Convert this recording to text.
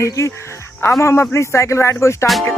कि अब हम अपनी साइकिल राइड को स्टार्ट।